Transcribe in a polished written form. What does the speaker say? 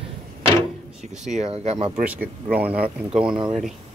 As you can see, I got my brisket growing up and going already.